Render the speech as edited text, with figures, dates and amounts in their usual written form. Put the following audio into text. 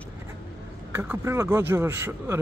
Kako prilagođavaš